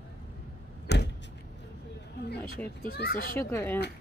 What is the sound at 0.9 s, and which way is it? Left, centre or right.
Vehicle, left.